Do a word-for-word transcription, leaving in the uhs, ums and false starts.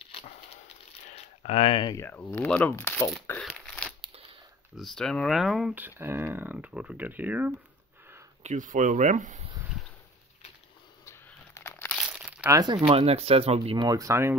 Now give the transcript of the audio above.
I yeah, a lot of bulk this time around. And what we get here? Cute foil ram. I think my next set will be more exciting.